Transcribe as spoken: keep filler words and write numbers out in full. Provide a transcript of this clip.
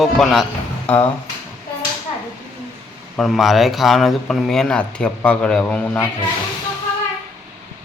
પણ આ- હા, પણ મારે ખાવાનું હતું, પણ મેં હાથથી અપ્પા કરે, હવે હું ના ખાઈ.